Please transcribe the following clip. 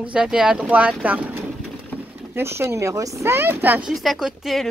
Vous avez à droite le chiot numéro 7, juste à côté le